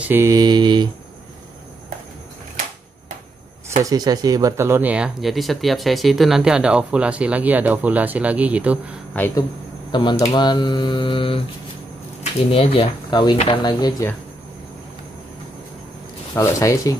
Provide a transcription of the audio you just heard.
Sesi-sesi bertelurnya ya. Jadi setiap sesi itu nanti ada ovulasi lagi, ada ovulasi lagi gitu. Nah, itu teman-teman ini aja, kawinkan lagi aja. Kalau saya sih.